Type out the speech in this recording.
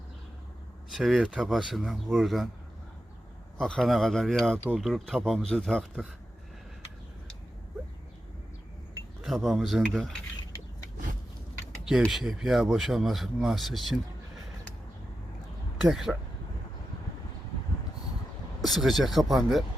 Seviye tapasından buradan akana kadar yağ doldurup tapamızı taktık. Tapamızın da gevşeyip yağ boşalması için tekrar sıkıca kapandı.